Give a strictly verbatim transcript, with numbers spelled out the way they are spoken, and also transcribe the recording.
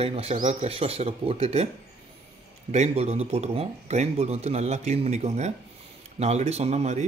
Drain washer, அதாவது crush வாஷரை போட்டுட்டு drain bolt வந்து போட்டுருவோம். ட்ரைன் போல்டு வந்து நல்லா க்ளீன் பண்ணிக்கோங்க. நான் ஆல்ரெடி சொன்ன மாதிரி.